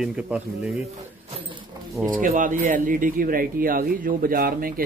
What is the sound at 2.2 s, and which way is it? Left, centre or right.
Speech, right.